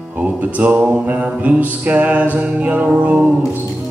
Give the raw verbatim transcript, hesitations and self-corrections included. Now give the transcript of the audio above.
Hope it's all now blue skies and yellow roads.